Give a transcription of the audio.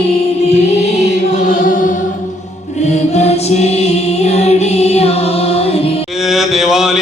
ദേവാ, കൃപ ചെയ്യടിയാരെ. ദേവാലയ.